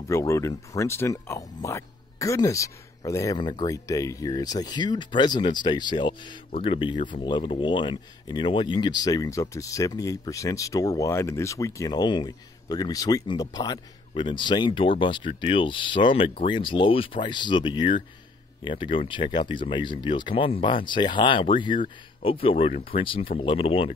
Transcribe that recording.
Oakville Road in Princeton. Oh my goodness, are they having a great day here? It's a huge President's Day sale. We're going to be here from 11 to 1. And you know what? You can get savings up to 78% store-wide, and this weekend only. They're going to be sweetening the pot with insane doorbuster deals, some at Grand's lowest prices of the year. You have to go and check out these amazing deals. Come on by and say hi. We're here, Oakville Road in Princeton from 11 to 1.